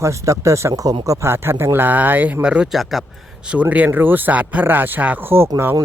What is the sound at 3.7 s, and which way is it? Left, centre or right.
Speech, right.